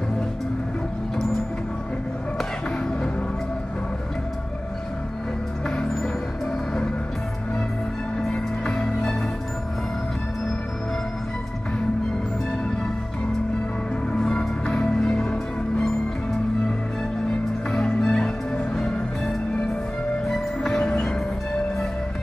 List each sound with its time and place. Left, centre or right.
8.2 s music: centre
14.1 s music: centre
17.6 s music: centre